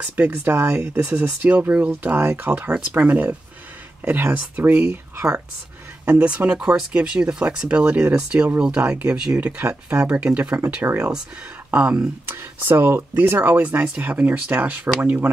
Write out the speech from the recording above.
Biggs die. This is a steel rule die called Hearts Primitive. It has 3 hearts. And this one, of course, gives you the flexibility that a steel rule die gives you to cut fabric and different materials. So these are always nice to have in your stash for when you want.